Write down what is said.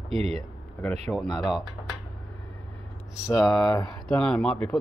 Idiot. I got to shorten that up. So, don't know, I might be putting